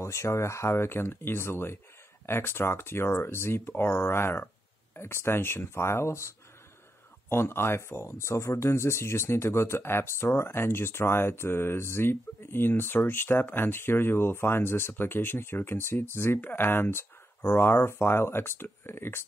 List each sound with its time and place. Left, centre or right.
0.0 s speech: left